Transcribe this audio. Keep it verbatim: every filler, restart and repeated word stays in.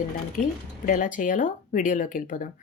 తినడానికి. ఇప్పుడు ఎలా చేయాలో వీడియోలోకి వెళ్ళిపోదాం.